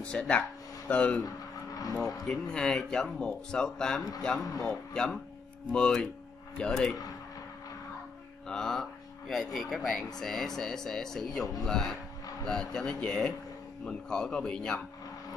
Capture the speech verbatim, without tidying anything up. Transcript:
Sẽ đặt từ một chín hai chấm một sáu tám chấm một chấm mười trở đi. Đó, như vậy thì các bạn sẽ sẽ sẽ sử dụng là là cho nó dễ, mình khỏi có bị nhầm.